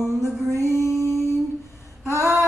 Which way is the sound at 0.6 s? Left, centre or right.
Left.